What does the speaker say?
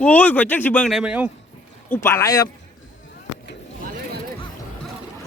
โอ้ยข่อยจักสิเบิ่งไหนมันเอ้า อุปาไหลครับ